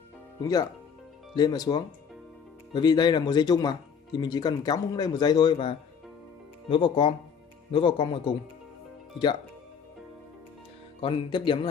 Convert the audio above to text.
Đúng chưa? Lên và xuống. Bởi vì đây là một dây chung mà, thì mình chỉ cần kéo xuống đây một dây thôi và nối vào com, nối vào com ngoài cùng, được chưa? Còn tiếp điểm.